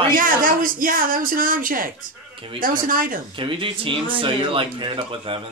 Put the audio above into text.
Yeah, that was an object. That was an item. Can we do teams so you're like paired up with Evan?